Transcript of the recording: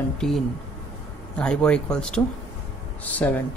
17, hypo equals to 17.